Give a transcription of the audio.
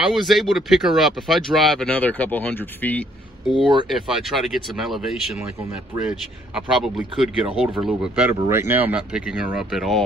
I was able to pick her up. If I drive another couple hundred feet, or if I try to get some elevation like on that bridge, I probably could get a hold of her a little bit better. But right now I'm not picking her up at all.